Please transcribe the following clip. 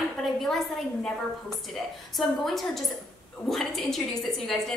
But I realized that I never posted it. So I'm going to just wanted to introduce it so you guys didn't.